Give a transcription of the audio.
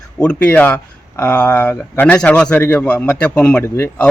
ಉಡುಪಿಯ ಗಣೇಶ್ ಆಳ್ವಾ ಸರಿಗೆ ಮತ್ತೆ ಫೋನ್ ಮಾಡಿದ್ವಿ.